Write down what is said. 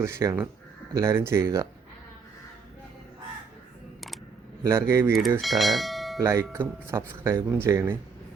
കൃഷിയാണ്, എല്ലാവരും ചെയ്യുക. എല്ലാവർക്കും ഈ വീഡിയോ ഇഷ്ടമായ ലൈക്കും സബ്സ്ക്രൈബും ചെയ്യണേ.